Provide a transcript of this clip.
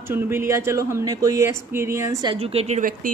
चुन भी लिया, चलो हमने कोई एक्सपीरियंस एजुकेटेड व्यक्ति।